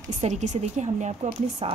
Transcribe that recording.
इस तरीके से देखिए हमने आपको अपने साथ।